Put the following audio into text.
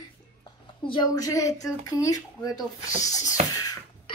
Я уже эту книжку готов.